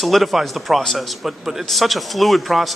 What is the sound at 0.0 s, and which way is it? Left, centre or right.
A man's voice, centre.